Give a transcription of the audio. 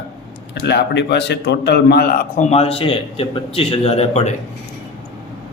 એટલે આપણી પાસે ટોટલ માલ, આખો માલ છે તે 25,000એ પડે.